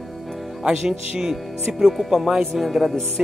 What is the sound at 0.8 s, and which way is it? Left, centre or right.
Speech, centre.